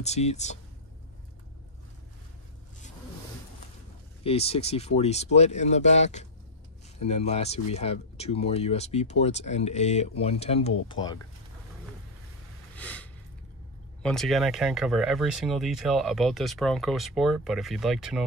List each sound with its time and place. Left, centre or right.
0.0 s speech: left
4.2 s speech: centre
12.7 s a sound: centre
14.0 s speech: centre